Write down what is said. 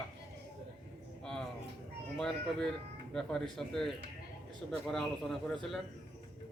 হুমায়ুন কবির ব্যাপারীর সাথে এসব ব্যাপারে আলোচনা করেছিলেন।